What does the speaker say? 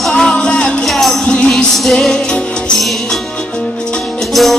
All I got, please stay here and don't.